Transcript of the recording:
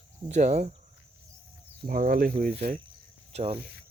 যা ভাঙালে হয়ে যায় চাল।